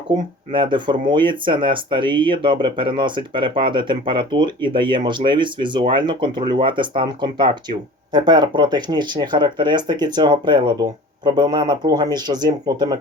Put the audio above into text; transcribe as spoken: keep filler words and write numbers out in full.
Вакуум, не деформується, не старіє, добре переносить перепади температур і дає можливість візуально контролювати стан контактів. Тепер про технічні характеристики цього приладу. Пробивна напруга між розімкнутими.